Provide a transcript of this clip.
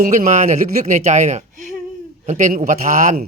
งขึ้นมาเนี่ยลึกๆในใจเนี่ย มันเป็นอุปทาน